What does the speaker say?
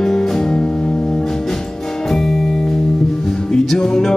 You don't know.